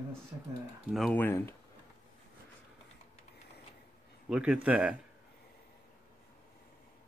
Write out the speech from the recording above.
Let's check that out. No wind. Look at that.